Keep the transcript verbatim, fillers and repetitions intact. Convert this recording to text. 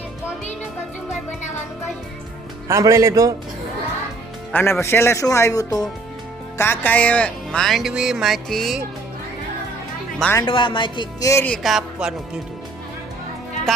કોબીનું કચુંબર બનાવવાનું કહ્યું. સાંભળી લીધું? અને છેલ્લે શું આવ્યું હતું? કાકાએ માંડવીમાંથી, માંડવામાંથી કેરી કાપવાનું કીધું.